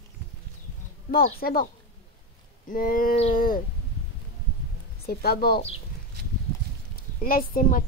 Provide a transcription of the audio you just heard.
Bon, c'est bon. Mais c'est pas bon. Laissez-moi.